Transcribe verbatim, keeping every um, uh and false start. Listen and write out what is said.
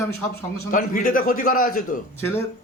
আমি সব সঙ্গে সঙ্গে কারণ ভিটেতে ক্ষতি করা আছে তো। ছেলের।